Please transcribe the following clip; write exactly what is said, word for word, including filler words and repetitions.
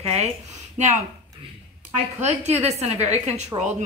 Okay? Now, I could do this in a very controlled